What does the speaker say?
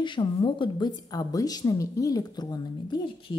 Могут быть обычными и электронными. Deyir ki,